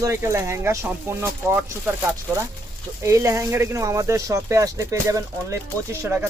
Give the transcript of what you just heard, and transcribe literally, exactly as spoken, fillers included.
একটা লেহেঙ্গা, সম্পূর্ণ কট সুতার কাজ করা। তো এই লেহেঙ্গাটা কিন্তু আমাদের শপে আসলে পেয়ে যাবেন অনলি পঁচিশশো টাকা।